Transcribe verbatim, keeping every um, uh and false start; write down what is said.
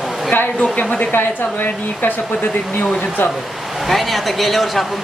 काय डोक्यामध्ये काय चालू आहे आणि कशा पद्धतीने नियोजन चालू आहे? काय नाही, आता गेल्या वर्षी आपण.